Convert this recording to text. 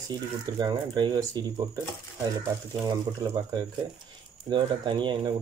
CD கொடுத்துருக்காங்க. Driver CD போட்டு அதில் பார்த்துக்கலாம் கம்ப்யூட்டரில் பார்க்கறதுக்கு. இதோட தனியாக என்ன.